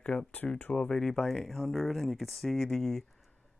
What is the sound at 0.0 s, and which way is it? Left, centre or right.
Speech, centre.